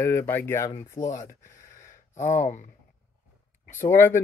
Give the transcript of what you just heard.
Edited by Gavin Flood. So what I've been